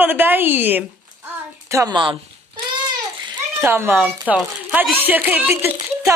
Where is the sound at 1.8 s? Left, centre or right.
Right.